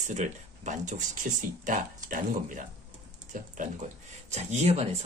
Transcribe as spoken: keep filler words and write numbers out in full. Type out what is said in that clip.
를 만족시킬 수 있다라는 겁니다. 자, 라는 거예요. 자, 이에 반해서.